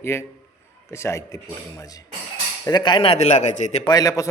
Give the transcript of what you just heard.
ये कशी ऐकते पोरगी माझी. त्याच्या काय नादी लागायचे ते पहिल्यापासून.